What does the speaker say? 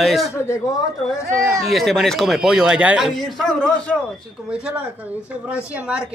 Eso, llegó otro, eso, vea. Y este man es come pollo allá. A vivir sabroso, como dice Francia Márquez.